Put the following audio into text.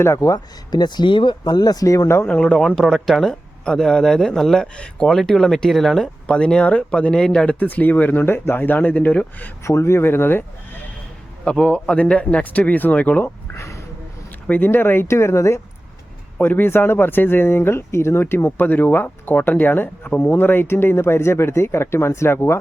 മനസ്സിലാക്കുക. പിന്നെ സ്ലീവ്, നല്ല സ്ലീവ് ഉണ്ടാവും. ഞങ്ങളുടെ ഓൺ പ്രോഡക്റ്റാണ് അത്. അതായത് നല്ല ക്വാളിറ്റിയുള്ള മെറ്റീരിയലാണ്. 16 17-ന്റെ അടുത്ത് സ്ലീവ് വരുന്നുണ്ട്. ഇതാണ് ഇതിന്റെ ഒരു ഫുൾ വ്യൂ വരുന്നത്. അപ്പോൾ അതിന്റെ നെക്സ്റ്റ് പീസ് നോക്കിക്കോളൂ. അപ്പോൾ ഇതിന്റെ റേറ്റ് വരുന്നത് ഒരു പീസാണ് പർച്ചേസ് ചെയ്യുന്നതെങ്കിൽ 230 രൂപ, കോട്ടന്റെയാണ്. അപ്പോൾ മൂന്ന് റേറ്റിന്റെ ഇന്ന് പരിചയപ്പെടുത്തി, കറക്റ്റ് മനസ്സിലാക്കുക.